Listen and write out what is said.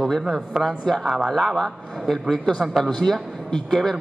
Gobierno de Francia avalaba el proyecto Santa Lucía y qué vergüenza.